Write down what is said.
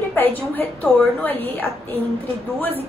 Pede um retorno ali entre 2 e